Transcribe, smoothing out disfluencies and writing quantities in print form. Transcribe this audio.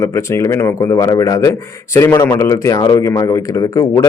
பிரச்சனைகளுமே நமக்கு வந்து வரவிடாது. செரிமான மண்டலத்தை ஆரோக்கியமாக வைக்கிறதுக்கு உடல்.